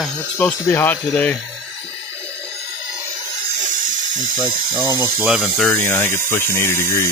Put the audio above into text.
It's supposed to be hot today. It's like almost 11:30 and I think it's pushing 80 degrees.